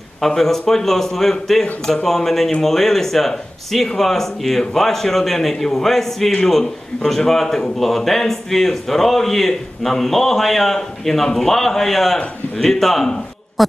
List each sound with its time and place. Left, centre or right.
0.2 s a man's voice: centre